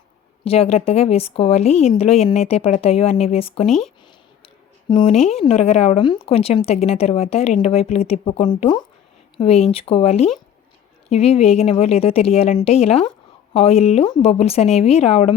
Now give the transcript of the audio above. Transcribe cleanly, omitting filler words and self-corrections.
జాగ్రత్తగా వేసుకోవాలి. ఇందులో ఎన్నైతే పడతాయో అన్నీ వేసుకొని నూనె నురగ రావడం కొంచెం తగ్గిన తర్వాత రెండు వైపులకి తిప్పుకుంటూ వేయించుకోవాలి. ఇవి వేగినవో లేదో తెలియాలంటే ఇలా ఆయిల్ బబుల్స్ అనేవి రావడం.